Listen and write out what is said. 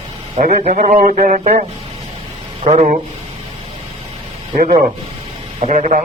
అదే చంద్రబాబు వచ్చాడంటే కరువు, ఏదో అక్కడక్కడ.